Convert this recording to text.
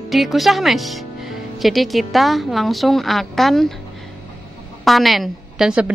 Digusah, Mas. Jadi kita langsung akan panen. Dan sebenarnya